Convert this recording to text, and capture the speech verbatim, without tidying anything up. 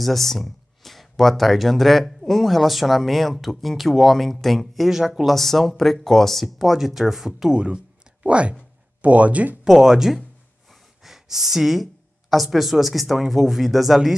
Assim: boa tarde, André. Um relacionamento em que o homem tem ejaculação precoce pode ter futuro? Uai, pode, pode, se as pessoas que estão envolvidas ali.